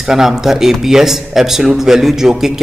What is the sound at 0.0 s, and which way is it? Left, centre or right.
A man's voice, centre.